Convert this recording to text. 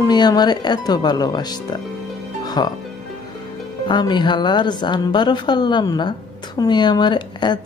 তুমি আমারে এত ভালোবাসতা। হ, আমি হালার জানবারও পারলাম না তুমি আমার এত।